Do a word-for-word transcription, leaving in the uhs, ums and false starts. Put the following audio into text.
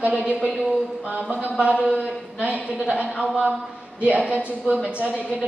Kalau dia perlu uh, mengembara naik kenderaan awam, dia akan cuba mencari kenderaan.